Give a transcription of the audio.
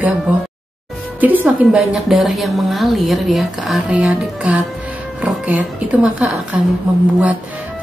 Jadi semakin banyak darah yang mengalir ya ke area dekat roket itu, maka akan membuat